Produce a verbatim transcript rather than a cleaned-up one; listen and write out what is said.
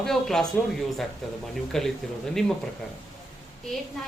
ಯಾವ್ಯಾವ ಕ್ಲಾಸ್ನವ್ರಿಗೆ ಯೂಸ್ ಆಗ್ತದಮ್ಮ ನೀವು ಕಲಿತಿರೋದು ನಿಮ್ಮ ಪ್ರಕಾರ? ಏಟ್.